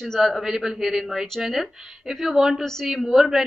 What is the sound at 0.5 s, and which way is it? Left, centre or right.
A woman's voice, centre.